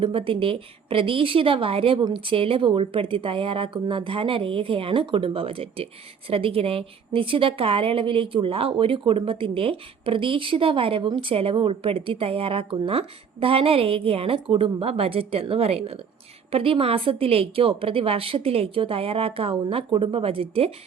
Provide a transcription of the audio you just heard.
കുടുംബത്തിന്റെ പ്രതീക്ഷിത വരവും ചെലവും ഉൾപ്പെടുത്തി തയ്യാറാക്കുന്ന ധനരേഖയാണ് കുടുംബ ബജറ്റ്. ശ്രദ്ധിക്കണേ, നിശ്ചിത കാലയളവിലേക്കുള്ള ഒരു കുടുംബത്തിന്റെ പ്രതീക്ഷിത വരവും ചെലവും ഉൾപ്പെടുത്തി തയ്യാറാക്കുന്ന ധനരേഖയാണ് കുടുംബ ബജറ്റ് എന്ന് പറയുന്നത്. പ്രതിമാസത്തിലേക്കോ പ്രതിവർഷത്തിലേക്കോ തയ്യാറാക്കാവുന്ന കുടുംബ ബജറ്റ്.